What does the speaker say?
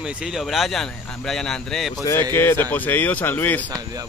Domicilio, Brian Andrés. ¿Usted de qué? De Poseído San Luis. San Luis.